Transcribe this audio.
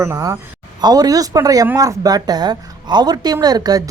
அவர் use பண்ணுற MRF பேட்டை அவர் டீமில் இருக்க.